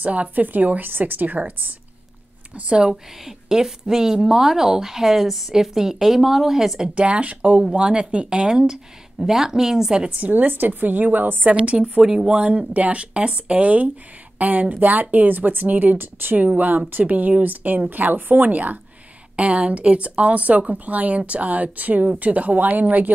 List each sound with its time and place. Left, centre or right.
0.0 s speech: right
2.7 s a woman's voice: right
7.0 s speech: right
7.7 s speech: right
9.2 s a woman's voice: centre
10.2 s speech: right
11.5 s speech: right
12.0 s a woman's voice: centre
12.3 s speech: right
16.3 s speech: right
19.3 s speech: right